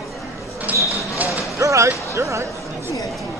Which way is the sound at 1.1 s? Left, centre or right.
Right.